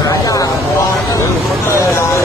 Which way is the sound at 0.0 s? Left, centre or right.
Left.